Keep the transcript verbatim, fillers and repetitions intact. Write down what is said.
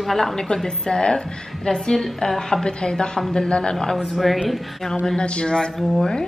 وهلا عم ناكل dessert. راسيل آه، حبت هيدا، الحمد لله، لأنه I was worried. عملنا cheese board.